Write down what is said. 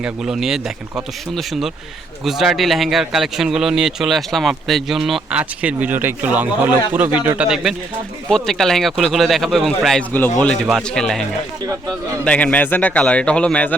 লেহেঙ্গাগুলো নিয়ে দেখেন কত সুন্দর সুন্দর গুজরাটি লেহেঙ্গার কালেকশনগুলো নিয়ে চলে আসলাম আপনাদের জন্য। আজকের ভিডিওটা একটু লং হলেও পুরো ভিডিওটা দেখবেন, প্রত্যেকটা লেহেঙ্গা খুলে খুলে দেখাবো এবং প্রাইসগুলো বলে দিব আজকের লেহেঙ্গা। দেখেন ম্যাজেন্টা কালার, এটা হলো।